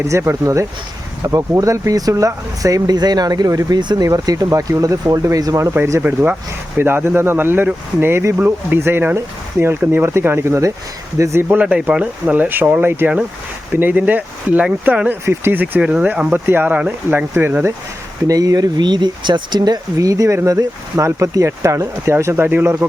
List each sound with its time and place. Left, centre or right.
0.0 s speech: right
3.8 s speech: right
5.7 s speech: right
6.0 s speech: right
11.4 s speech: centre
15.2 s speech: right
15.6 s speech: centre
18.3 s speech: right
22.1 s speech: right
22.4 s speech: right